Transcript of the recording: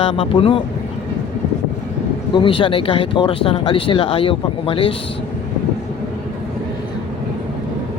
Mapuno. Kung minsan ay kahit oras na ng alis nila, ayaw pang umalis.